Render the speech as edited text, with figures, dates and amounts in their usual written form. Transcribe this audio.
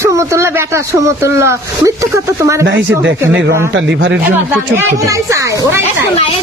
সমতুল্য বেটা সমতুল্য, মিথ্যে কথা তোমার। না, এই যে দেখেন, এই রংটা লিভারের জন্য প্রচুর ক্ষতি। ওরাই চায়, ওরাই চায়।